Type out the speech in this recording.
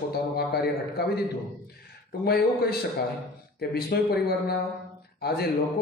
પોતાનું આ કાર્ય અટકાવી દીધું. ટૂંકમાં એવું કહી શકાય કે બિશ્નોઈ પરિવારના આ જે લોકો